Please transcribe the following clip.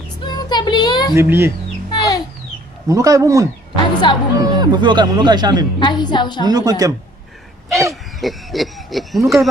Ou te bliye? M te bliye. Moun Okay bon moun. A kisa yo bon moun? Mwen voye Okay, moun Okay chame m. A kisa yo chame w la? Moun yo pran kè m. Moun Okay.